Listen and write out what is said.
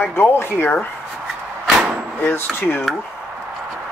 My goal here is to